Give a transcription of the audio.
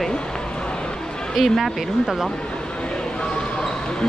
है। ए, म्याप हेरौँ त ल।